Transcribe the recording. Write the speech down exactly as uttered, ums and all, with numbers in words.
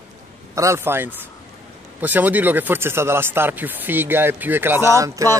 Ralph Fiennes. Possiamo dirlo che forse è stata la star più figa e più eclatante. Coppa.